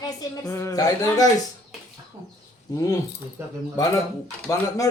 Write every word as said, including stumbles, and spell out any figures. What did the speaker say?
Kain tayo, guys. Mm. Banat, banat.